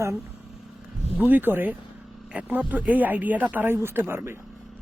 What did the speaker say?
গুলি করে, একমাত্র এই আইডিয়াটা তারাই বুঝতে পারবে।